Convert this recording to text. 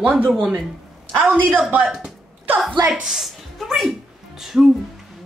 Wonder Woman. I don't need a but the flex. 3, 2,